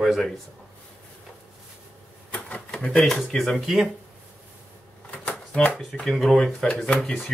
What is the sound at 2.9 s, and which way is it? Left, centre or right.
Speech, centre.